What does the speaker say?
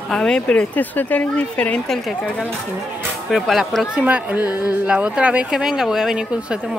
A ver, pero este suéter es diferente al que carga la señora. Pero para la próxima, la otra vez que venga, voy a venir con un suéter.